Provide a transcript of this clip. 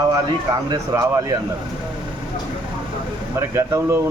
రావాలి, కాంగ్రెస్ రావాలి అన్నారు. మరి గతంలో.